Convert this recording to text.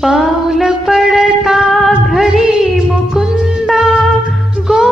पाऊल पडता घरी मुकुंदा.